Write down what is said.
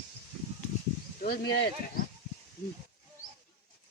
రోజు మీరే చేస్తారా?